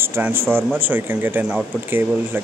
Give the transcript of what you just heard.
Transformer. So you can get an output cable like